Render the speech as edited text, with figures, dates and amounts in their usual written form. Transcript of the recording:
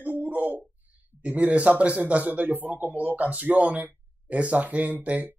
Duro. Y mire, esa presentación de ellos fueron como dos canciones. Esa gente.